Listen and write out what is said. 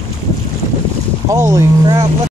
Holy crap, look.